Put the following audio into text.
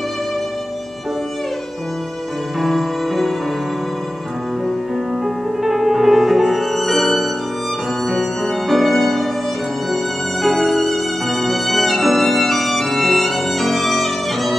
(no speech)